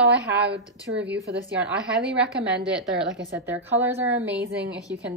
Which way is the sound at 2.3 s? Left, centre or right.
Centre.